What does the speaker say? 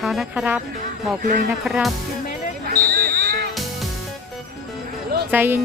นะครับ บอกเลยนะครับ ใจเ